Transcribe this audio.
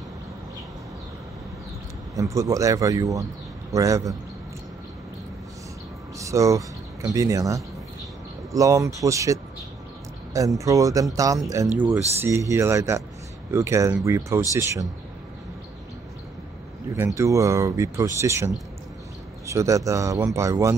And put whatever you want, wherever. So convenient, huh? Long push it and pull them down, and you will see here like that. You can reposition. You can do a reposition so that one by one.